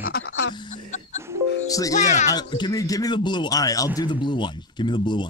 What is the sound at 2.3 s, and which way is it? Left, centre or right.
Speech, centre.